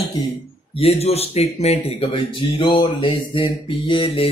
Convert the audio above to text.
कि ये जो स्टेटमेंट है कि भाई 0 less than PA less